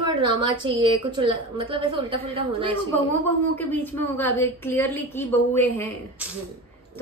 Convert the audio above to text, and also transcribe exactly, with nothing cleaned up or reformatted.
Drama चाहिए कुछ, मतलब ऐसा उल्टा फुल्टा होना चाहिए। नहीं, वो बहुओं बहुओं के बीच में होगा। अभी क्लियरली की बहुएं हैं।